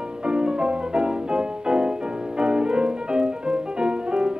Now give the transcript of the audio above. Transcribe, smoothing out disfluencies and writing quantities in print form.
(no speech)